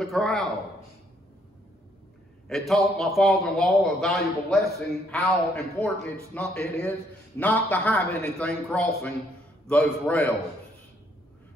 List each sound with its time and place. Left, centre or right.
0.0 s a man's voice: centre
2.4 s a man's voice: centre